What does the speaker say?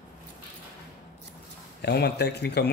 É uma técnica